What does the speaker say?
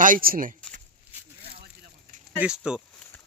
काहीच नाही दिसतो.